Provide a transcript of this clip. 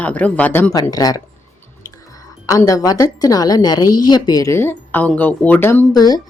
அவர் வதம் பண்றார். அந்த வதத்தினால நிறைய பேர் அவங்க உடம்பு